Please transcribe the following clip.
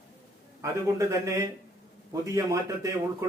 അതുകൊണ്ട് തന്നെ പുതിയ മാറ്റത്തെ.